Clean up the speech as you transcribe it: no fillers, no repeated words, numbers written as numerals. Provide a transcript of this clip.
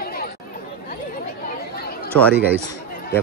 Sorry guys.